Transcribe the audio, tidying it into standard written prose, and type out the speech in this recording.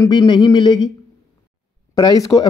भी नहीं मिलेगी। प्राइस को।